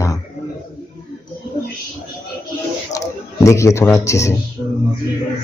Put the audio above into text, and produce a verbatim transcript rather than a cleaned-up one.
देखिए थोड़ा अच्छे से।